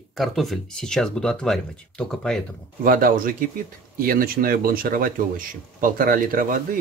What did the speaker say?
Картофель сейчас буду отваривать, только поэтому. Вода уже кипит, и я начинаю бланшировать овощи. 1,5 литра воды.